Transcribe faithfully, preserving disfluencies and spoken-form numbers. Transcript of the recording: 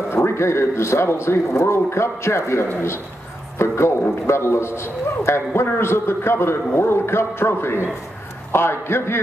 Three-gaited Saddle Seat World Cup champions, the gold medalists and winners of the coveted World Cup trophy. I give you.